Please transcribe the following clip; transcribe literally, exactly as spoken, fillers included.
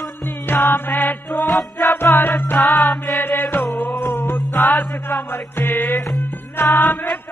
दुनिया में टूक जबर था मेरे रोहतास कंवर के नाम।